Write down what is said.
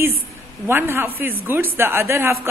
One half is goods, the other half.